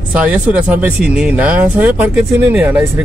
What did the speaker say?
Saya sudah sampai sini. Nah, saya parkir sini nih, anak istri.